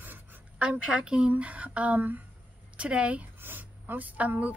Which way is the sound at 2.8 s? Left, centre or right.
Right.